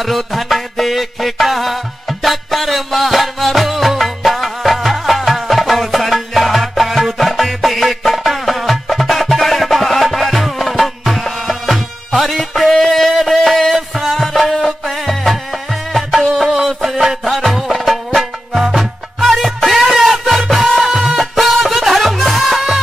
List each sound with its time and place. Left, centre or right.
0.0 s music: centre
12.7 s a sound: centre
13.6 s music: centre
16.3 s music: centre
16.6 s music: centre
17.7 s music: centre